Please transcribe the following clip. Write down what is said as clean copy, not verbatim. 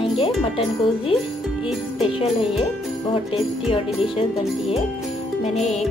Mutton Cozi Eid special है, ये बहुत टेस्टी और डिलीशियस बनती है। मैंने एक